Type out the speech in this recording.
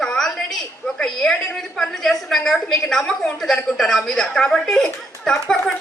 Already ఒక 7-8 పనులు చేస్తున్నాం కాబట్టి మీకు నమ్మకం ఉంటుంది అనుకుంటా నా మీద. కాబట్టి తప్పకుండా.